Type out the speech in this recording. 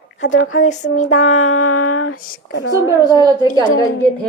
가도록 하겠습니다. 시끄러워. 국선 변호사가 될 게 아니라 이게.